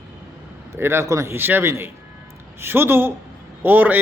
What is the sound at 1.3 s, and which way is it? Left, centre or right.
A man's voice, right.